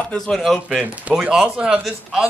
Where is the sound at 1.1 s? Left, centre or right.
Centre.